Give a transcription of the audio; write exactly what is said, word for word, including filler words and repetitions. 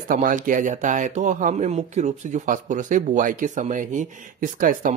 इस्तेमाल किया जाता है। तो हम मुख्य रूप से जो फास्फोरस है बुआई के समय ही इसका इस्तेमाल।